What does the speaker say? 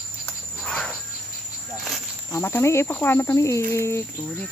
เอามาทางนี้อีกพ่อควานมาทางนี้อีกโอ้นี่